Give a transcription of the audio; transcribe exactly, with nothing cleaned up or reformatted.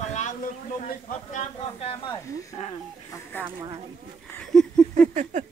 ឡើងលើភ្នំនេះផុតកម្មអស់កម្មហើយ អស់កម្មហើយ។